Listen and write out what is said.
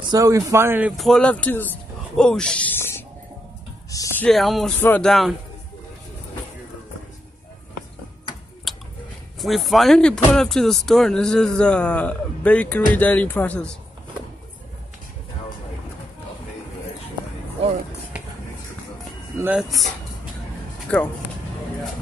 So we finally pull up to this. Oh shit, I almost fell down. We finally pulled up to the store. This is the bakery deli process. Alright, let's go.